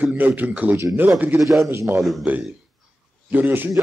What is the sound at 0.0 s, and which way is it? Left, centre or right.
Speech, right.